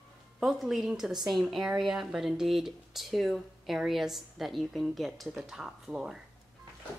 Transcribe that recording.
Both leading to the same area, but indeed two areas that you can get to the top floor.